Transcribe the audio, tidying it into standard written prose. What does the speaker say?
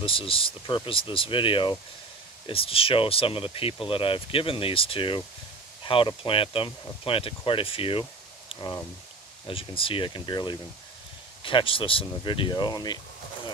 This is the purpose of this video, is to show some of the people that I've given these to how to plant them. I've planted quite a few. As you can see, I can barely even catch this in the video. Let me